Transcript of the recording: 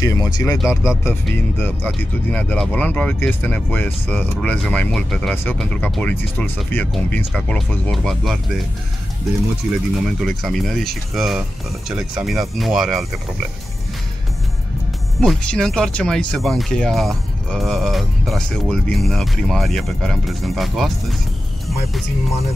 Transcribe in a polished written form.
Emoțiile, dar dată fiind atitudinea de la volan, probabil că este nevoie să ruleze mai mult pe traseu pentru ca polițistul să fie convins că acolo a fost vorba doar de emoțiile din momentul examinării și că cel examinat nu are alte probleme. Bun, și ne întoarcem aici, se va încheia traseul din prima arie pe care am prezentat-o astăzi. Mai puțin.